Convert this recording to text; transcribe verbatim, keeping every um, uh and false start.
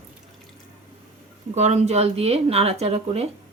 গরম জল দিয়ে নাড়াচাড়া করে।